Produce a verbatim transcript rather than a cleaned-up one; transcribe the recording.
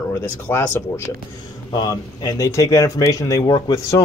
Or this class of warship. Um, and they take that information and they work with